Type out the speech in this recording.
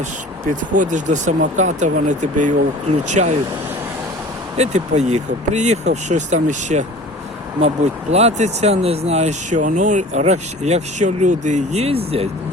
Підходиш до самоката, вони тобі його включають. І ти поїхав. Приїхав, щось там іще, мабуть, платиться, не знаю що. Ну, якщо люди їздять,